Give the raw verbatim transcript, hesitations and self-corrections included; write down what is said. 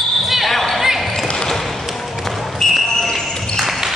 Two, three.